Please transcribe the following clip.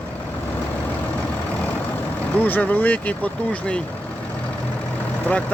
Дуже великий, потужний трактор.